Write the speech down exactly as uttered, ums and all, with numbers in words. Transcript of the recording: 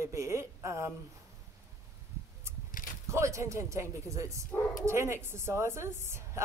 Bit. Um, call it ten ten ten because it's ten exercises.